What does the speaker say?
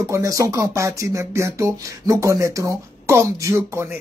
Connaissons qu'en partie, mais bientôt nous connaîtrons comme Dieu connaît.